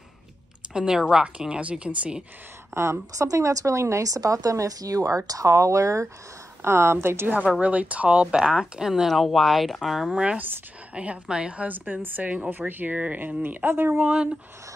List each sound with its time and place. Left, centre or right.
0.7 s speech: centre
2.7 s a woman's voice: right
3.3 s speech: right
6.6 s a woman's voice: right
7.2 s speech: right
9.0 s speech: centre
10.1 s speech: right
11.6 s speech: right
13.9 s speech: centre